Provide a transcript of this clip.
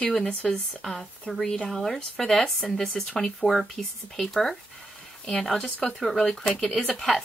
And this was $3 for this, and this is 24 pieces of paper. And I'll just go through it really quick. It is a pet